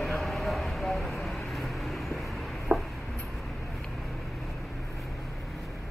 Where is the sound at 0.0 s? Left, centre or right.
Centre.